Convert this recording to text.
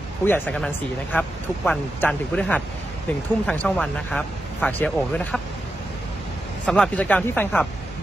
ผู้ใหญ่สายกำนันศรีนะครับ ทุกวันจันทร์ถึงพฤหัส1 ทุ่มทางช่องวันนะครับ ฝากเชียร์โอ่งด้วยนะครับ สำหรับกิจกรรมที่แฟนคลับ